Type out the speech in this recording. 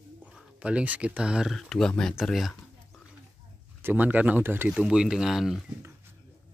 Paling sekitar 2 meter ya. Cuman karena udah ditumbuhin dengan